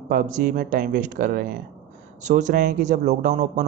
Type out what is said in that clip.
PUBG में time waste कर रहे हैं। सोच रहे हैं कि जब लॉकडाउन ओपन।